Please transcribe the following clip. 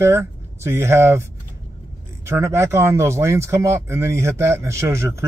There. So you have, turn it back on, those lanes come up, and then you hit that and it shows your cruise.